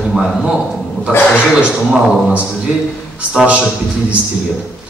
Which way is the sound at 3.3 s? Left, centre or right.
Centre.